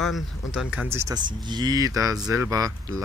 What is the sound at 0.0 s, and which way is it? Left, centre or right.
Speech, centre.